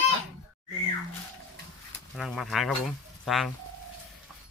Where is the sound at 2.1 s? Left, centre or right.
Centre.